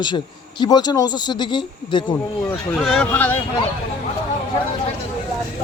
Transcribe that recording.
কি বলছেন নওশাদ সিদ্দিকী দেখুন।